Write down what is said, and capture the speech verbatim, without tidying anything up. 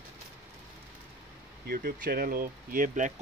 YouTube channel हो, ये black.